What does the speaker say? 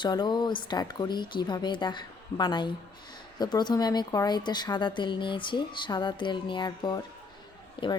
চলো স্টার্ট করি কিভাবে বানাই। তো প্রথমে আমি কড়াইতে সাদা তেল নিয়েছি। সাদা তেল নেওয়ার পর এবার